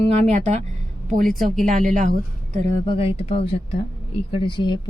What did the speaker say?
आम्ही आता पोलीस चौकीला आलेलो आहोत. तर बघा, इथं पाहू शकता, इकडे हे.